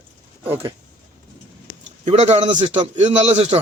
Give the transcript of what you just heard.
Okay, ഇവിടെ കാണുന്ന system ഇത് നല്ല സിസ്റ്റമാണ്.